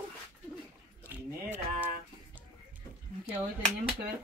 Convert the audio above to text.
Pineda. Que hoy teníamos que ver.